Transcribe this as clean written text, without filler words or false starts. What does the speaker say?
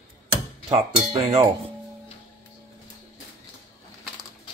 Top this thing off.